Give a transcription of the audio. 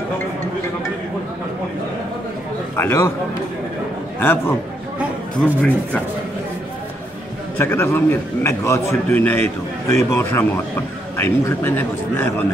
Alo? E po, Lubrica. Që këtë vëllë mirë? Me gocën të i nejtu, të i bon shamat, pa. A i mushet me negocit, ne e.